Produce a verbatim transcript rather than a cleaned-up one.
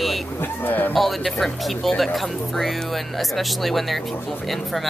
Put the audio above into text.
All the different people that come through, and especially when there are people in from